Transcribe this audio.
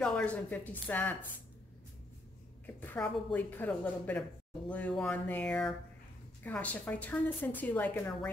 $2.50. Could probably put a little bit of blue on there. Gosh, if I turn this into like an